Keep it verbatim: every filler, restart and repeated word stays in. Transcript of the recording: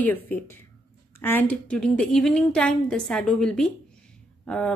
Your feet. And during the evening time, the shadow will be uh,